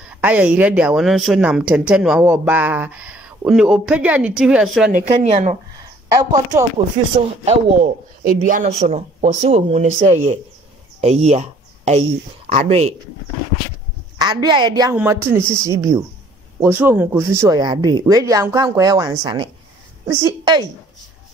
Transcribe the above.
Ayɛ yerɛ de a wɔno nso nam tɛntɛnoa hɔ ɔbaa ne ɔpagya ne ti hwɛ soro ne kanea no ɛkɔtɔɔ Kofi so ɛwɔ edua no so no, wɔse wɔhu ne sɛ ɛyɛ ayi a ayi adoe adoe a yɛde ahoma to ne sisi bio. Wɔse wɔhu Kofi sɛ ɔyɛ adoe. Wei deɛ ankɔyɛ wansane. Nsi ei.